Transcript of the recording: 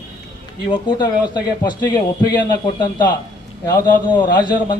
ಈ ಒಕ್ಕೂಟ ವ್ಯವಸ್ಥೆಗೆ ಫಸ್ಟಿಗೆ ಒಪ್ಪಿಗೆಯನ್ನು ಕೊಟ್ಟಂಥ ಯಾವುದಾದ್ರೂ ರಾಜರ.